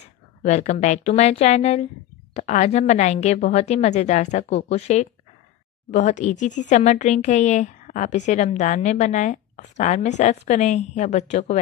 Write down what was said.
Welcome back to my channel. तो आज हम बनाएंगे बहुत ही मज़ेदार सा कोको शेक। बहुत इजी सी समर ड्रिंक है ये। आप इसे रमज़ान में बनाएं, अफ्तार में सर्व करें या बच्चों को।